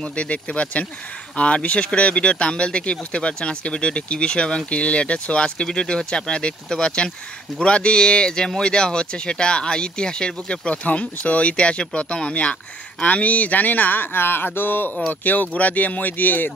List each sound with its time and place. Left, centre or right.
0.0 s speech: centre; by 14.9 s left
15.0 s speech: left